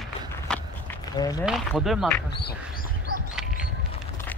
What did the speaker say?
얘는 버들맛 상추.